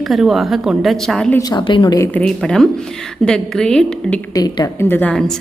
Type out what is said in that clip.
கருவாக கொண்ட சார்லி சாப்ளினுடைய திரைப்படம் the great dictator. இந்த தான் ஆன்சர்.